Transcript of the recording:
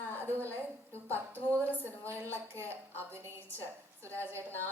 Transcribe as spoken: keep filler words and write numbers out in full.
അതുപോലെ ഒരു പത്ത് മൂന്നര സിനിമകളിലൊക്കെ അഭിനയിച്ച സുരാജേട്ടൻ.